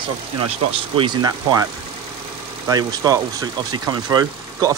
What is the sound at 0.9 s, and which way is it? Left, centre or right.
Speech, centre.